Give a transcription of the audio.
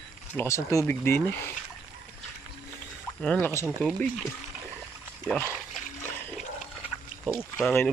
Lakas ng tubig din eh. Ah, lakas ng tubig. Yeah. Oh, ngayon.